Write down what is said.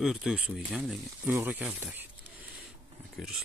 O'rta o'suv ekan, lekin o'g'ri kaltak. Ko'rish.